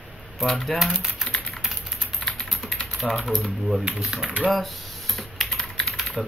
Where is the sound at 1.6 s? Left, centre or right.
Centre.